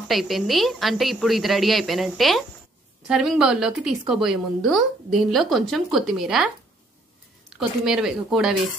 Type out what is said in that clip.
అయిపోయింది. అంటే ఇప్పుడు ఇది రెడీ అయిపోయినట్టే. సర్వింగ్ బౌల్లోకి తీసుకోబోయే ముందు దీనిలో కొంచెం కొత్తిమీర కూడా వేసి.